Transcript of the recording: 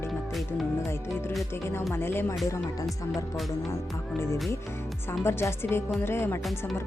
ಮತ್ತು ಇದು ನುಣ್ಣಗಾಯಿತು. ಇದ್ರ ಜೊತೆಗೆ ನಾವು ಮನೇಲೇ ಮಾಡಿರೋ ಮಟನ್ ಸಾಂಬಾರು ಪೌಡರ್ನ ಹಾಕ್ಕೊಂಡಿದ್ದೀವಿ. ಸಾಂಬಾರು ಜಾಸ್ತಿ ಬೇಕು ಅಂದರೆ ಮಟನ್ ಸಾಂಬಾರು.